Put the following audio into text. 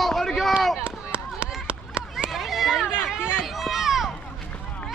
Let it go! Bring it up, kid.